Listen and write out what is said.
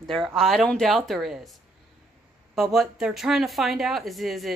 I don't doubt there is. But what they're trying to find out is, is it